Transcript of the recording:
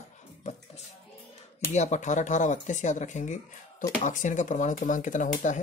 32। यदि आप 18 18 32 याद रखेंगे तो ऑक्सीजन का परमाणु क्रमांक कितना होता है?